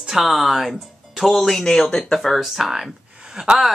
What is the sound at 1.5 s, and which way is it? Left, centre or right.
Speech, centre.